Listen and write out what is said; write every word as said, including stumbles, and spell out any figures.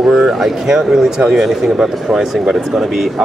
I can't really tell you anything about the pricing, but it's gonna be up.